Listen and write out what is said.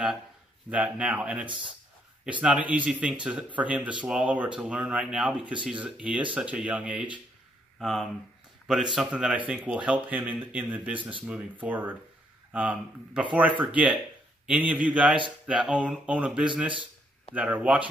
that now. And it's not an easy thing for him to swallow or to learn right now because he is such a young age. But it's something that I think will help him in the business moving forward. Before I forget, any of you guys that own a business that are watching